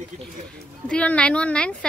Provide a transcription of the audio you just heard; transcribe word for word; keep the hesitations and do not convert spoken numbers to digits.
Zero nine one nine.